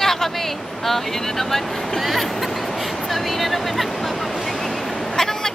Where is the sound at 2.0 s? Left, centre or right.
Centre.